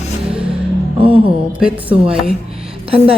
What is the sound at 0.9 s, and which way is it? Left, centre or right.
Music, right.